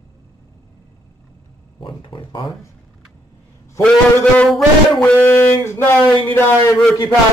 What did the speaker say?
125. For the Red Wings, 99 rookie patch.